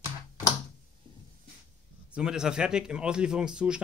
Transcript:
Somit ist er fertig im Auslieferungszustand.